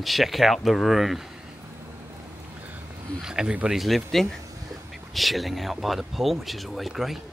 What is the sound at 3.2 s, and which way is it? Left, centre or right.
Speech, centre.